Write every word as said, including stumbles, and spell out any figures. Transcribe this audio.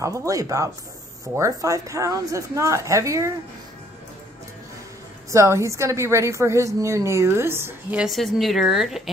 Probably about four or five pounds, if not heavier. So he's gonna be ready for his new news. He has his neutered.